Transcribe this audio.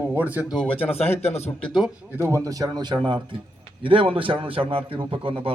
ಓಡಿಸಿದ್ದು, ವಚನ ಸಾಹಿತ್ಯವನ್ನು ಸುಟ್ಟಿದ್ದು, ಇದು ಒಂದು ಶರಣು ಶರಣಾರ್ಥಿ. ಇದೇ ಒಂದು ಶರಣು ಶರಣಾರ್ಥಿ ರೂಪಕವನ್ನು.